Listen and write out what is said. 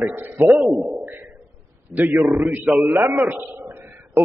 Het volk, de Jeruzalemmers,